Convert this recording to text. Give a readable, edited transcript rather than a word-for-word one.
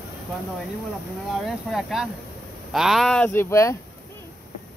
Cuando venimos la primera vez fue acá. Ah, sí fue. Sí.